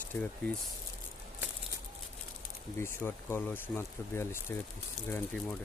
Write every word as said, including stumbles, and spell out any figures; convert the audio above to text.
টাকা পিস। বিশ ওয়াট কলস মাত্র বিয়াল্লিশ টাকা piece, guarantee model.